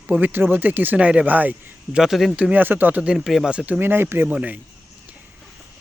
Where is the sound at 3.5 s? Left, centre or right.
Right.